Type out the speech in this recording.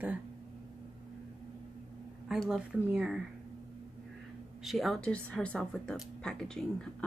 I love the mirror. She outdid herself with the packaging.